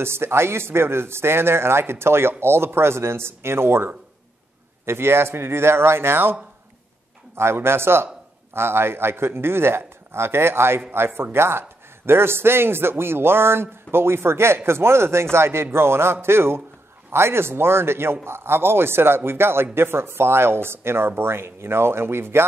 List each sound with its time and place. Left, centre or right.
0.0 s speech: right
7.3 s speech: right